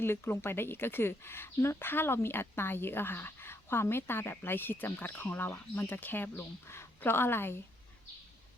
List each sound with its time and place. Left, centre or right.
0.0 s speech: left